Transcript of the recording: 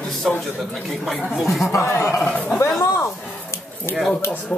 The soldier that I gave my Maltese passport. Vraiment. Yeah.